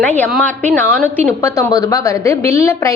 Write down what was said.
MRP 439 ரூபாய் வருது. பில்ல.